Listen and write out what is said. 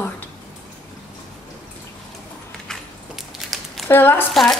For the last pack,